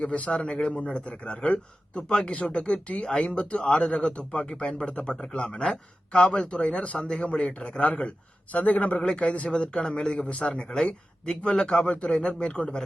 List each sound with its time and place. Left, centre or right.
0.0 s a man's voice: left
8.5 s a man's voice: left